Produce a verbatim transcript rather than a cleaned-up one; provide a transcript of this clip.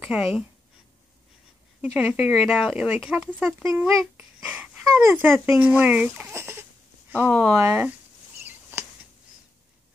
Okay. You're trying to figure it out. You're like, how does that thing work? How does that thing work? Aw.